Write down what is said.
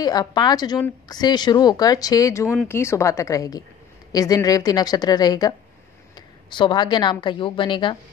5 जून से शुरू होकर 6 जून की सुबह तक रहेगी। इस दिन रेवती नक्षत्र रहेगा, सौभाग्य नाम का योग बनेगा।